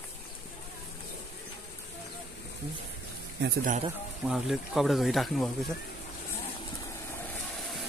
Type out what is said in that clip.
यहाँ चाहिँ धारा, उहाँहरूले कपडा धोइराख्नु भएको छ।